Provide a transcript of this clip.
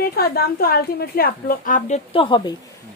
হয় দাম তো আলটিমেটলি আপডেট তো হবেই।